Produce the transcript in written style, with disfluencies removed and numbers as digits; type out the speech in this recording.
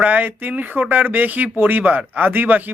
প্রায় 300টার বেশি পরিবার, আদিবাসী।